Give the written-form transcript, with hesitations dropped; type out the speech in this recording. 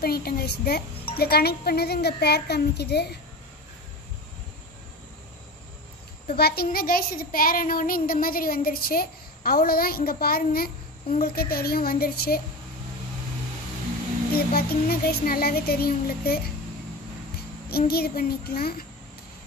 பண்ணிட்டேன் கைஸ். இதை கனெக்ட் பண்ணது இங்கே பேர் காமிக்குது. இப்போ பார்த்தீங்கன்னா கைஸ் இது பேர் ஆன உடனே இந்த மாதிரி வந்துருச்சு. அவ்வளோதான். இங்கே பாருங்கள், உங்களுக்கே தெரியும் வந்துருச்சு. இது பார்த்தீங்கன்னா கைஸ் நல்லாவே தெரியும் உங்களுக்கு. இங்கே இது பண்ணிக்கலாம்.